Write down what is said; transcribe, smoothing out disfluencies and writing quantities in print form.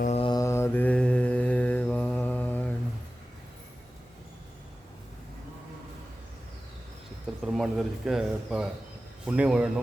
மகாதேவாய. சித்தர் பெருமான் தரிசிக்க புண்ணியம் வேண்டும்.